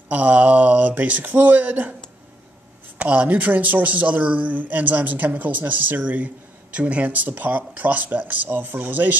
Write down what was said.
Basic fluid, nutrient sources, other enzymes and chemicals necessary to enhance the prospects of fertilization.